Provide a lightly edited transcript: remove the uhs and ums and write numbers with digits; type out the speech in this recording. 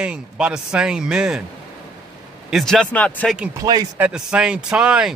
By the same men. It's just not taking place at the same time.